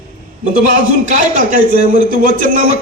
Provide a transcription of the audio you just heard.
म्हणतो मग अजून काय टाकायचं आहे? म्हणजे ते वचननामा.